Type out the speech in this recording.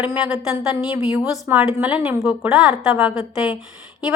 ಕಡಿಮೆ ಆಗುತ್ತೆ ಅಂತ ನೀವು ಯೂಸ್ ಮಾಡಿದ ಮೇಲೆ ನಿಮಗೂ ಕೂಡ ಅರ್ಥವಾಗುತ್ತೆ.